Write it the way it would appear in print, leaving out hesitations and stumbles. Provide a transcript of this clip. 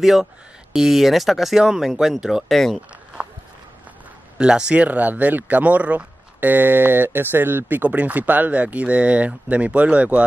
Y en esta ocasión me encuentro en la Sierra del Camorro. Es el pico principal de aquí de mi pueblo, de Cueva.